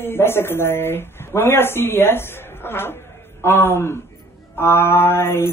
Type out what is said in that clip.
Basically, when we were at CVS, I